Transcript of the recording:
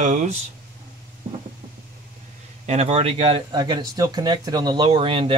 Hose. And I've already got it, I got it still connected on the lower end.